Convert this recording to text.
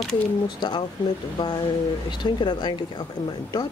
Kaffee musste auch mit, weil ich trinke das eigentlich auch immer in Deutschland.